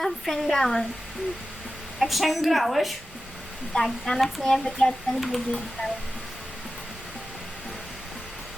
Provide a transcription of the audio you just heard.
Przegrałem. Przegrałeś? Tak, zamiast nie wygrać ten drugi.